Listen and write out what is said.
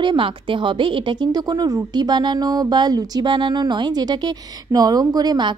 মাখতে হবে। এটা কিন্তু কোনো রুটি বানানো বা লুচি বানানো নয় যেটাকে নরম করে।